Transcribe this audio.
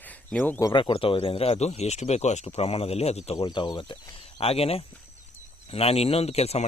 ನೀವು ಗೊಬ್ಬರ ಕೊಡ್ತಾ ಹೋದ್ರಿ ಅಂದರೆ ಅದು ಎಷ್ಟು ಬೇಕೋ ಅಷ್ಟು ಪ್ರಮಾಣದಲ್ಲಿ ಅದು ತಗೊಳ್ತಾ ಹೋಗುತ್ತೆ. ಹಾಗೆಯೇ ನಾನು ಇನ್ನೊಂದು ಕೆಲಸ.